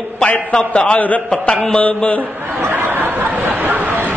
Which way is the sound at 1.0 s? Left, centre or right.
Left.